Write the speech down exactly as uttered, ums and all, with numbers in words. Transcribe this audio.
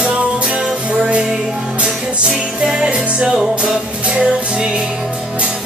Long afraid to concede that it's over, counting.